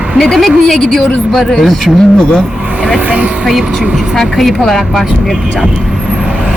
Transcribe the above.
Ne demek niye gidiyoruz Barış? Benim kimliğim yok ha. Evet, seninki kayıp çünkü. Sen kayıp olarak başvuru yapacaksın.